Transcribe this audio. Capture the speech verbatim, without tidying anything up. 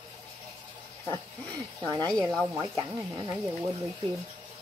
Rồi nãy giờ lâu mỏi cẳng rồi hả, nãy giờ quên quay phim.